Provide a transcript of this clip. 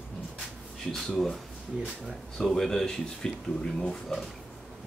She's Sue. Yes, correct. So whether she's fit to remove.